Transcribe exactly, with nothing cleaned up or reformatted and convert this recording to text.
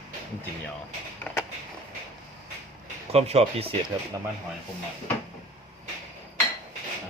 มันจะเหนียว ความชอบพิเศษครับน้ำมันหอยผมมัก